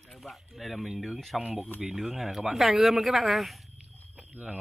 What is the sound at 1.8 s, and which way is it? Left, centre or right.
Speech, centre.